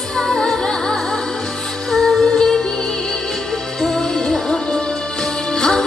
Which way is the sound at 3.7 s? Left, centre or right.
Centre.